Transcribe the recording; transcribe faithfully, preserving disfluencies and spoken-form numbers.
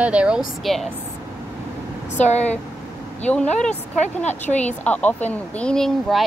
They're all scarce. So you'll notice coconut trees are often leaning right.